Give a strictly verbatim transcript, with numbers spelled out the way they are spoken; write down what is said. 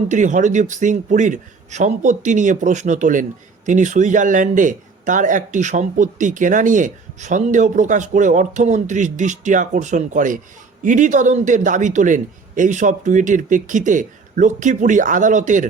মন্ত্রী হরদীপ সিং পুরীর সম্পত্তি নিয়ে প্রশ্ন তোলেন। তিনি সুইজারল্যান্ডে তার একটি সম্পত্তি কেনা নিয়ে সন্দেহ প্রকাশ করে অর্থমন্ত্রীর দৃষ্টি আকর্ষণ করে ইডি তদন্তের দাবি তোলেন। এই সব টুইটের প্রেক্ষিতে লক্ষ্মীপুরী আদালতের।